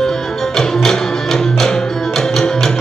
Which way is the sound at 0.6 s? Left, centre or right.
Centre.